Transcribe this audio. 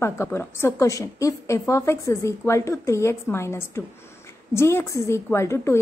பார்க்க போகிறோம். So question, if f of x is equal to 3x minus 2, gx is equal to 2.